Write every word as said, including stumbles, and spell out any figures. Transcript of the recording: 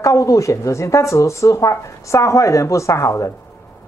高度选择性，他只是坏杀坏人，不杀好人。